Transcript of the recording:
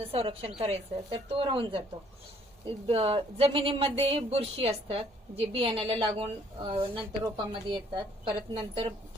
संरक्षण करायचं तर तो राहून जातो. जमिनीमध्ये बुरशी असतात, जे बियाण्याला लागून नंतर रोपामध्ये येतात, परत नंतर.